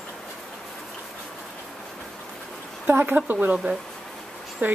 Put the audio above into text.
Back up a little bit. There.